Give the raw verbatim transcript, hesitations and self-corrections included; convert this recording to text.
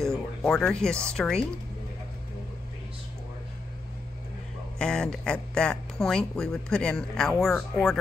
Order history. And at that point, we would put in our order.